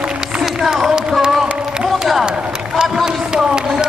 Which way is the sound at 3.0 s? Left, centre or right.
Centre.